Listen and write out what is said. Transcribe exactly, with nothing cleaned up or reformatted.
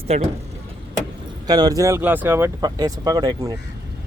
ఇస్తాడు. కానీ original glass కాబట్టి ప- ఏ కూడా ఏక్ మినిట్.